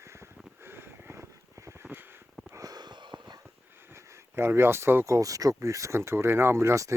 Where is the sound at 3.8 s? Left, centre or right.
Right.